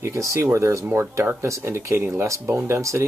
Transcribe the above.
You can see where there's more darkness indicating less bone density.